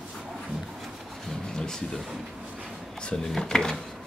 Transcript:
I see the centimeter.